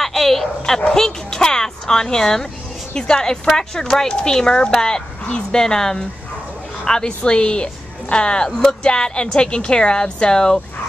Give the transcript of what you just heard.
A pink cast on him. He's got a fractured right femur, but he's been obviously looked at and taken care of, so.